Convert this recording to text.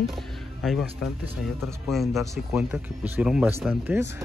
Hay bastantes, ahí atrás pueden darse cuenta que pusieron bastantes.